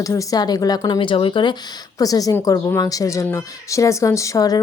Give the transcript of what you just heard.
ধরছে। আর এগুলো এখন আমি জবাই করে প্রসেসিং করব মাংসের জন্য। সিরাজগঞ্জ শহরের।